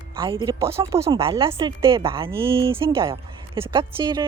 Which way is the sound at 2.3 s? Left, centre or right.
Centre.